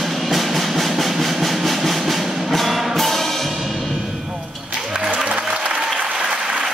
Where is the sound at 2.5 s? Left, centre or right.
Centre.